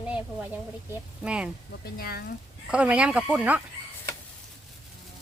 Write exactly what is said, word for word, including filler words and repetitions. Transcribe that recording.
แน่เพราะว่ายังบ่ได้เก็บ แม่น บ่เป็นหยัง เขาเอิ้นว่ายำกระปุ้นเนาะ